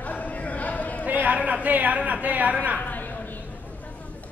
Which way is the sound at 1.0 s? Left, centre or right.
Right.